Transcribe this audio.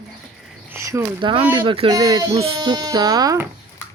Şuradan bir bakıyoruz. Evet, musluk da.